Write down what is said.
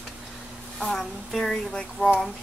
Very like raw and